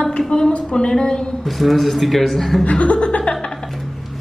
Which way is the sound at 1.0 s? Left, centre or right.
Left.